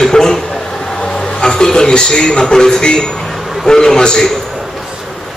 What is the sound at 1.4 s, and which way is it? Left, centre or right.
A man's voice, left.